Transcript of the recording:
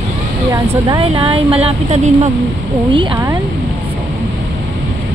Ayan, so dahil ay malapit na din mag-uwian, so